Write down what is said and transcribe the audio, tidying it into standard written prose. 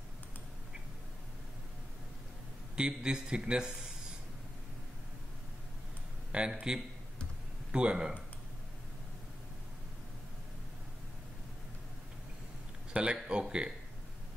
Keep this thickness and keep 2 mm. Select OK.